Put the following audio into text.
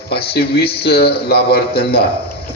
520 लाभार्थ्यांना.